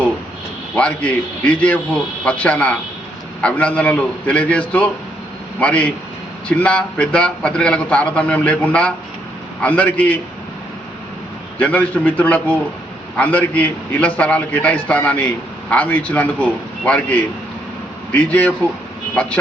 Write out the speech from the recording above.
వారికి డీజేఎఫ్ పక్షాన అభినందనలు తెలియజేస్తూ, మరి చిన్న పెద్ద పత్రికలకు తారతమ్యం లేకుండా అందరికీ జర్నలిస్టు మిత్రులకు అందరికీ ఇళ్ల స్థలాలు కేటాయిస్తానని హామీ ఇచ్చినందుకు వారికి డీజేఎఫ్ పక్ష.